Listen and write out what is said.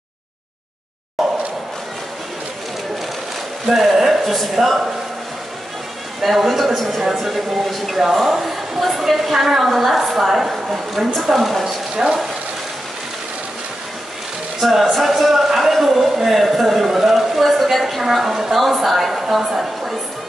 네, 좋습니다. 네, 오른쪽도 지금 자연스럽게 보고 계시고요. Please look at the camera on the left side. 네, 왼쪽도 한번 봐주십시오. 자, 살짝 아래도 네, 부탁드립니다. Please look at the camera on the down side. Down side, please.